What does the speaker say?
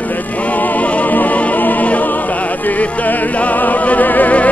Dat is de.